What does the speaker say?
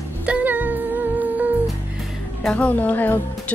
噔噔，然后呢，还有就。